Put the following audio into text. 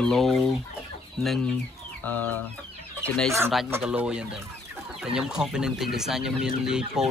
គីឡូនិងចំណីសម្រាប់1គីឡូអញ្ចឹងទៅតែខ្ញុំខុសពីនឹងតិចដោយសារខ្ញុំមានលាយពោត។